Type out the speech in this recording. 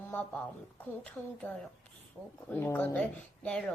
엄마 마음이 콩 창자였어. 그러니까 내일.